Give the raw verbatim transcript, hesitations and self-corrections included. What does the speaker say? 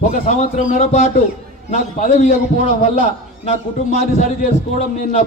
ఒక సంవత్సరంన్నర పాటు నాకు పదవి ఇవ్వకపోవడం వల్ల నా కుటుంబాన్ని సరి చేసుకోవడం, నేను నా.